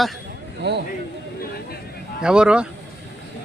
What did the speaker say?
ಯಾವೂರು?